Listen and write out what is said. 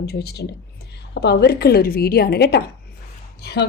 ചോദിച്ചിട്ടുണ്ട്. അപ്പോൾ അവർക്കുള്ളൊരു വീഡിയോ ആണ് കേട്ടോ.